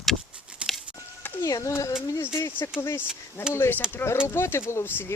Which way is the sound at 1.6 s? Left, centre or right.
Left.